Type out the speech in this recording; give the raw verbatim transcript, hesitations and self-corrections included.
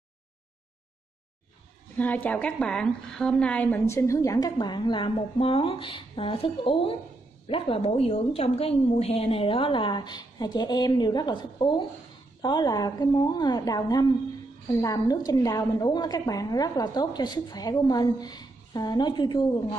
À, chào các bạn, hôm nay mình xin hướng dẫn các bạn là một món à, thức uống rất là bổ dưỡng trong cái mùa hè này, đó là à, trẻ em đều rất là thích uống. Đó là cái món đào ngâm. Mình làm nước chanh đào mình uống đó các bạn, rất là tốt cho sức khỏe của mình. À, nó chua chua ngọt.